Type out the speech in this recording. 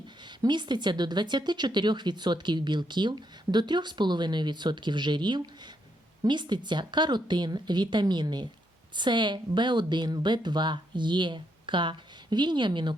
Міститься до 24% білків, до 3,5% жирів, міститься каротин, вітаміни С, В1, В2, Е, К, вільні.